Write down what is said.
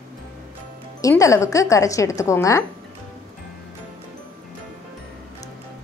இந்த அளவுக்கு கரைச்சி எடுத்துக்கோங்க.